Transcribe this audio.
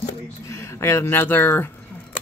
I got another.